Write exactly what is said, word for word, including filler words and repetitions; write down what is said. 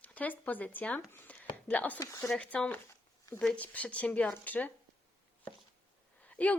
To jest pozycja dla osób, które chcą być przedsiębiorczy i